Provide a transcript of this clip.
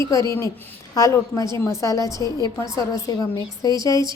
કરીને આ લોટમાં જે મસાલા છે એ પણ સરસ એવા મિક્સ થઈ જાય છે.